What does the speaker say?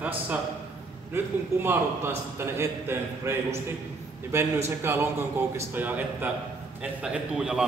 Tässä nyt kun kumarrutaan sitten tänne eteen reilusti, niin vennyy sekä lonkan koukistaja että etujalan.